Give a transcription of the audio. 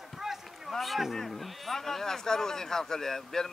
Asqar, o'zing hal qil.